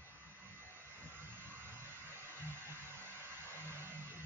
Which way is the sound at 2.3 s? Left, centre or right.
Right.